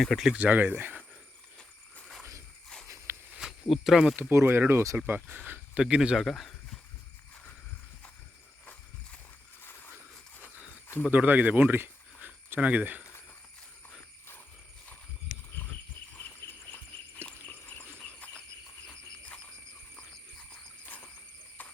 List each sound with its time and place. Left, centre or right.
0.0 s speech: centre
0.3 s speech: right
2.8 s walk: right
3.3 s speech: centre
4.2 s speech: right
5.7 s speech: centre
9.6 s a sound: left
11.1 s speech: right
16.4 s a sound: left
20.5 s frog: centre
21.6 s clip-clop: left